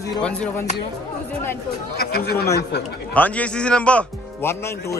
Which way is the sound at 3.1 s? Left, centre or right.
Centre.